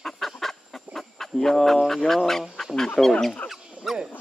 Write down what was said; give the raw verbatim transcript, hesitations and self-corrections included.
Yo yo tôi nhỉ.